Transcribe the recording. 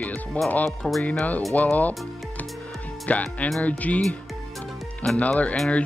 What up, Korrina? What up? Got energy. Another energy.